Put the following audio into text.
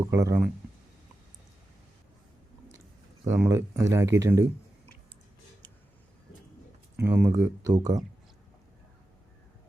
കളറാണ്. അപ്പോൾ നമ്മൾ അതിലാക്കിയിട്ടുണ്ട്. നമുക്ക് തൂക്കാം.